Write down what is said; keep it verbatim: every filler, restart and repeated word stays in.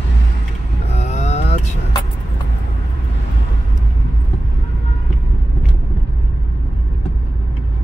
আচ্ছা।